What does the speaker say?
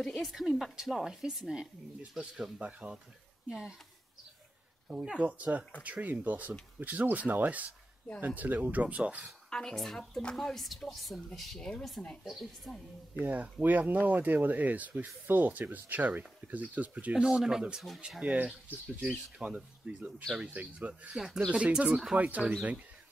But it is coming back to life, isn't it? It's supposed to come back hard. Yeah. And we've got a tree in blossom, which is always nice until it all drops off. And it's had the most blossom this year, isn't it, that we've seen? Yeah, we have no idea what it is. We thought it was a cherry because it does produce an ornamental cherry. Yeah, just produce kind of these little cherry things, but never seemed to equate to anything.